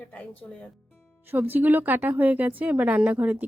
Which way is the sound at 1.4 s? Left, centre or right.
Right.